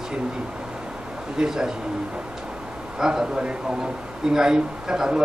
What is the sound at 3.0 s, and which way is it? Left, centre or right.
Speech, centre.